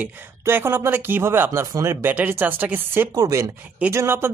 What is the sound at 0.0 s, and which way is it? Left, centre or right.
Speech, right.